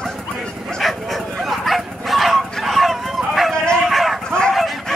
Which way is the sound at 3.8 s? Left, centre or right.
Centre.